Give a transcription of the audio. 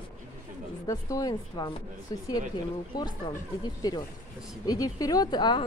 С достоинством, с усердием и упорством иди вперед. Спасибо. Иди вперед, а